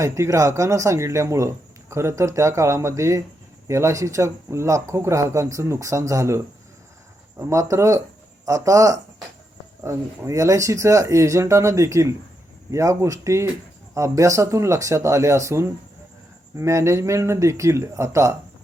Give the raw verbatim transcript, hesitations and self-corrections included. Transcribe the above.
माहिती ग्राहकांना सांगितल्यामुळं खरं तर त्या काळामध्ये एल I सीच्या लाखो ग्राहकांचं नुकसान झालं. मात्र आता एल I सीच्या एजंटांना देखील या गोष्टी अभ्यासातून लक्षात आल्या असून मॅनेजमेंटनं देखील आता.